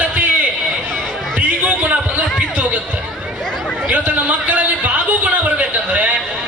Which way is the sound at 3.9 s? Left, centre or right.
Right.